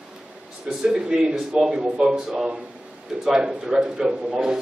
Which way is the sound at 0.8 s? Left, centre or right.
Centre.